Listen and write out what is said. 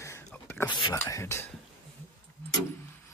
A bigger flathead.